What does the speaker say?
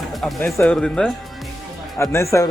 15,000ದಿಂದ 15,000.